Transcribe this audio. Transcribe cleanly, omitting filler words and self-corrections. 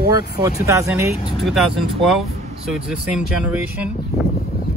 Worked for 2008 to 2012, so it's the same generation.